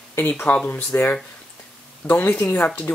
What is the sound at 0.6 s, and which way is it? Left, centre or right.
Speech, left.